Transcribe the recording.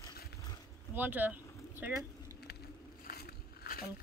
You want a cigarette?